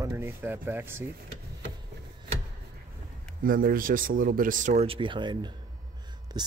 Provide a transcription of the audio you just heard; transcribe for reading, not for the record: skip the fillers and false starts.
Underneath that back seat. And then there's just a little bit of storage behind the